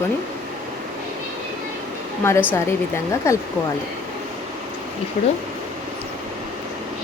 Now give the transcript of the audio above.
మరోసారి ఈ విధంగా కలుపుకోవాలి. ఇప్పుడు.